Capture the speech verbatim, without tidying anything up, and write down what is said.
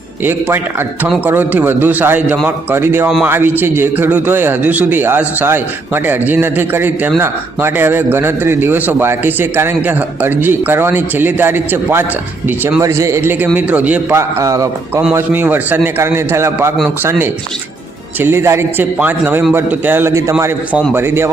એક પોઈન્ટ અઠ્ઠાણું કરોડથી વધુ સહાય જમા કરી દેવામાં આવી છે. જે ખેડૂતોએ હજુ સુધી આ સહાય માટે અરજી નથી કરી તેમના માટે હવે ગણતરી દિવસો બાકી છે, કારણ કે અરજી કરવાની છેલ્લી તારીખ છે પાંચ ડિસેમ્બર છે. એટલે કે મિત્રો, જે પા કમોસમી વરસાદને કારણે થયેલા પાક નુકસાનની છેલ્લી તારીખ છે પાંચ નવેમ્બર, તો ત્યાં લગી તમારે ફોર્મ ભરી દેવા.